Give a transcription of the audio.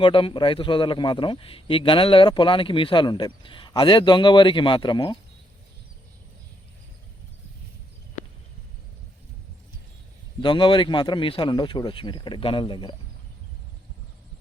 రైతు సోదరులకు మాత్రం ఈ గనెల దగ్గర పొలానికి మీసాలు ఉంటాయి. అదే దొంగ వరికి మాత్రం మీసాలు ఉండవు. చూడొచ్చు మీరు ఇక్కడ గనెల దగ్గర.